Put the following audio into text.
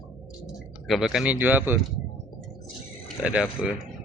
Kat belakang ni jual apa? Tak ada apa.